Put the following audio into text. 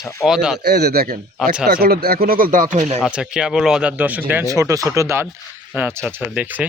অদাঁত। এই যে দেখেন, একটা এখনো কোনো দাঁত হয় নাই। আচ্ছা, কেবল অদাঁত দর্শক দেখেন, ছোট ছোট দাঁত। আচ্ছা আচ্ছা, দেখছি।